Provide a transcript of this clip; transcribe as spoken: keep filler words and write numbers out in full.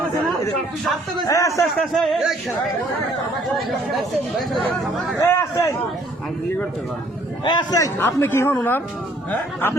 এই আস্তে আস্তে আস্তে, এই আস্তে, এই আস্তে। আপনি কি হন ওনার? আপনি?